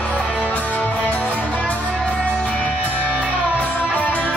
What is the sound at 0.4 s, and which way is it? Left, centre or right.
Music, left.